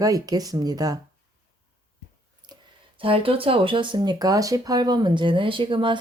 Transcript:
있겠습니다. 잘 쫓아오셨습니까? 18번 문제는 시그마.